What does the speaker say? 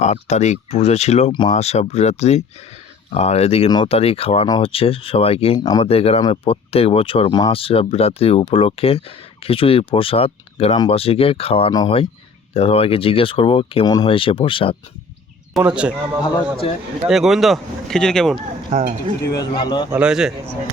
8 তারিখ পুজো ছিল মহাশিবরাত্রি, আর এদিকে 9 তারিখ খাওয়ানো হচ্ছে সবাইকে। আমাদের গ্রামে প্রত্যেক বছর মহাশিবরাত্রি উপলক্ষে খিচুড়ির প্রসাদ গ্রামবাসীকে খাওয়ানো হয়। তো সবাইকে জিজ্ঞেস করব কেমন হয়েছে প্রসাদ। কেমন হচ্ছে? ভালো হচ্ছে। এ গোবিন্দ, খিচুড়ি কেমন? হ্যাঁ, ভালো। ভালো হয়েছে।